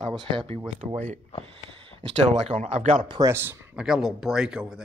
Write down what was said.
I was happy with the way it, instead of like on, I've got a press, I got a little brake over there.